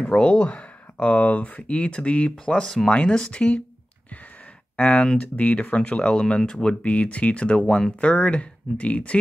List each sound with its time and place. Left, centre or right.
0.2 s speech: left
4.7 s speech: left